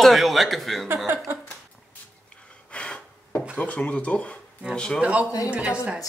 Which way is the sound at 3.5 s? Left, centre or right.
Left.